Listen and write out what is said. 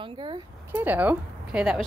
Younger kiddo. Okay, that was